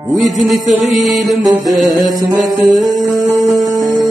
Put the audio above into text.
Widen i tɣilem d atmaten,